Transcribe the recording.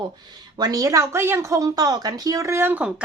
วันนี้เราก็ยังคงต่อกันที่เรื่องของ